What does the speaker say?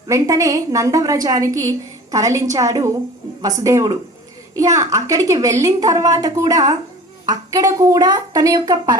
వెంటనే నందవ్రజానికి తరలించాడు వసుదేవుడు. ఇక అక్కడికి వెళ్ళిన తర్వాత కూడా అక్కడ కూడా తన యొక్క